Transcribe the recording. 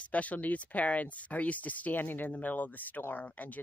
Special needs parents are used to standing in the middle of the storm and just